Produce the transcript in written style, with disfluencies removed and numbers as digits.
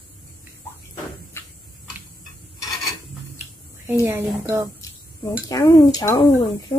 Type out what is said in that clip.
Cả nhà dùng cơm. Một trắng sỏ quần xuống.